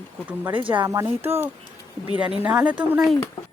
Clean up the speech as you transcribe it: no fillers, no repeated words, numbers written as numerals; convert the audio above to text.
কুটুম বাড়ি যাওয়া মানেই তো বিরিয়ানি না হলে তো মনে হয়।